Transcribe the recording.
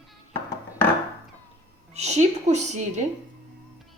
Щіпку сілі.